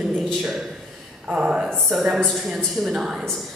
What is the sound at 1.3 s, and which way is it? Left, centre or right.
Speech, centre.